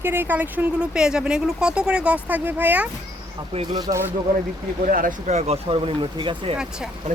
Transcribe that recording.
এই কালেকশনগুলো পেয়ে যাবেন। এগুলো কত করে গজ থাকবে ভাইয়া? আপু এগুলো তো আমরা দোকানে বিক্রি করে 250 টাকা গজ সর্বনিম্ন, ঠিক আছে? আচ্ছা। মানে।